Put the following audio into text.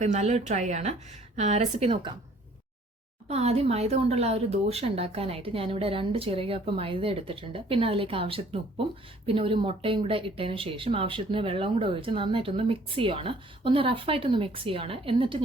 നല്ലൊരു ട്രൈ ആണ്. റെസിപ്പി നോക്കാം. അപ്പോൾ ആദ്യം മൈദ കൊണ്ടുള്ള ആ ഒരു ദോശ ഉണ്ടാക്കാനായിട്ട് ഞാനിവിടെ 2 ചെറിയ കപ്പ് മൈദ എടുത്തിട്ടുണ്ട്. പിന്നെ അതിലേക്ക് ആവശ്യത്തിന് ഉപ്പും പിന്നെ ഒരു മുട്ടയും കൂടെ ഇട്ടതിന് ശേഷം ആവശ്യത്തിന് വെള്ളവും കൂടെ ഒഴിച്ച് നന്നായിട്ടൊന്ന് മിക്സ് ചെയ്യുവാണ്. ഒന്ന് റഫായിട്ടൊന്ന് മിക്സ് ചെയ്യുവാണ്. എന്നിട്ട്